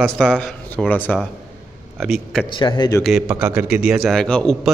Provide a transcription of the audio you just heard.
रास्ता थोड़ा सा अभी कच्चा है जो कि पक्का करके दिया जाएगा। ऊपर।